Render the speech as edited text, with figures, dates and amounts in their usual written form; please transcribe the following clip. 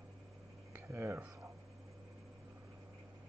Careful.